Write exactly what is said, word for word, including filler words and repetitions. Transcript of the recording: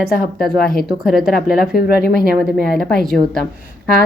हप्ता जो आहे तो खरं तर आपल्याला फेब्रुवारी महिन्यामध्ये मिळायला पाहिजे होता. हा.